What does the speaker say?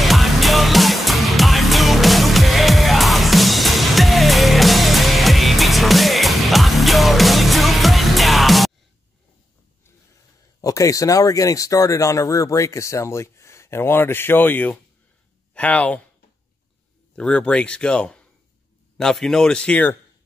I'm your life, I'm the one who cares. They betray, I'm your only true friend now. Okay, so now we're getting started on the rear brake assembly, and I wanted to show you how the rear brakes go. Now, if you notice here,